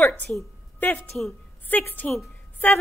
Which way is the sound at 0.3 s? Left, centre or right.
Left.